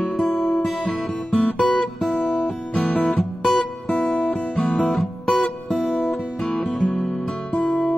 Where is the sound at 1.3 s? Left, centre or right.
Centre.